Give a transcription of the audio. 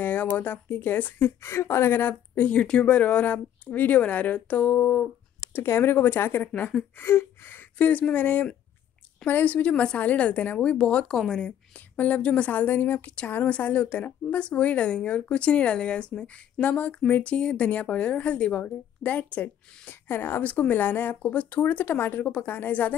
आएगा बहुत आपकी गैस। और अगर आप यूट्यूबर हो और आप वीडियो बना रहे हो तो कैमरे को बचा के रखना। फिर इसमें मैंने मतलब इसमें जो मसाले डलते हैं ना वो भी बहुत कॉमन है। मतलब जो मसालेदानी में आपके 4 मसाले होते हैं ना, बस वही डालेंगे और कुछ नहीं डालेगा इसमें। नमक, मिर्ची, धनिया पाउडर और हल्दी powder, that's it, है ना। अब इसको मिलाना है आपको, बस थोड़ा सा टमाटर को पकाना है, ज़्यादा।